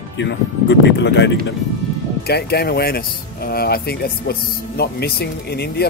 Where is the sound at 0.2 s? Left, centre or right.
Left.